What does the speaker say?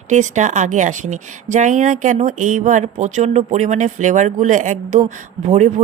টেস্টটা আগে আসেনি। জানি না কেন এইবার প্রচণ্ড পরিমাণে ফ্লেভারগুলো একদম ভরে ভরে।